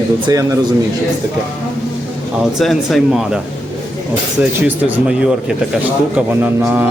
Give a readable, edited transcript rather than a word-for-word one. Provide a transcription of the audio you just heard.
Це я не розумію, що це таке. А оце енсаймада. Оце чисто з Майорки така штука, вона на